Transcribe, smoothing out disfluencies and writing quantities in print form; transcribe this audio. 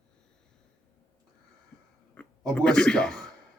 Областях.